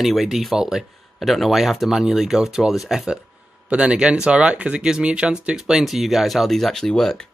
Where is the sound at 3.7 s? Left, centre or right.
Right; by 7.2 s centre.